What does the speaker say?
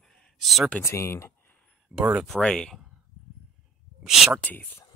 Serpentine bird of prey. Shark teeth.